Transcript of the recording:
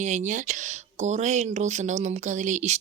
കഴിഞ്ഞാൽ കുറേ ഇൻട്രോസ് ഉണ്ടാവും. നമുക്കതിൽ.